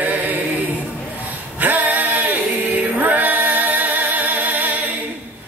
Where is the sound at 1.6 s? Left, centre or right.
Right.